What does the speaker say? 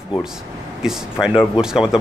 Goods. किस finder of goods का मतलब?